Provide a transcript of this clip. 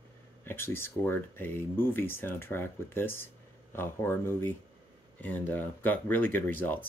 Actually scored a movie soundtrack with this horror movie, and got really good results.